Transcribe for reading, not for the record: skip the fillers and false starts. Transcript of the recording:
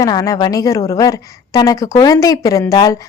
வணிகர் ஒருவர் தனக்கு குழந்தை பிறந்தால்